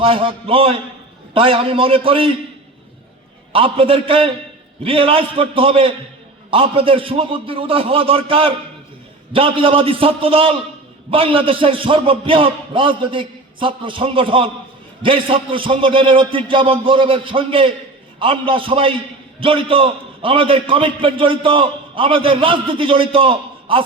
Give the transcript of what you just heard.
সহায়ক নয়। তাই আমি মনে করি আপনাদেরকে রিয়েলাইজ করতে হবে, আপনাদের শুভবুদ্ধির উদয় হওয়া দরকার। জাতীয়তাবাদী ছাত্রদল বাংলাদেশের সর্ববৃহৎ রাজনৈতিক ছাত্র সংগঠন, যে ছাত্র সংগঠনের ঐতিহ্য এবং গৌরবের সঙ্গে আমরা সবাই জড়িত, আমাদের কমিটমেন্ট জড়িত, আমাদের রাজনীতি জড়িত।